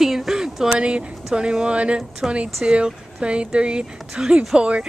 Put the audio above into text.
20, 21, 22, 23, 24.